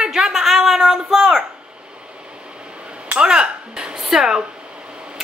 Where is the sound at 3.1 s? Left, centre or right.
Centre.